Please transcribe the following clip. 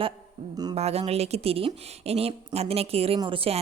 ഭാഗങ്ങളിലേക്ക് തിരിയും. ഇനി അതിനെ കീറി മുറിച്ച്.